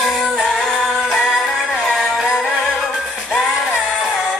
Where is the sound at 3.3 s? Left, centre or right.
Centre.